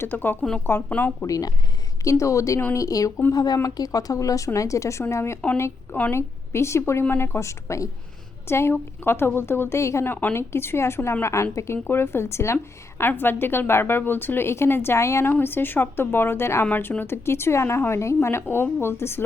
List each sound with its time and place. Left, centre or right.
0.0 s speech: left
1.3 s speech: left
2.0 s a woman's voice: left
3.3 s a woman's voice: left
5.9 s speech: left
6.1 s a woman's voice: left
10.1 s speech: left
10.3 s a woman's voice: left
15.3 s a woman's voice: left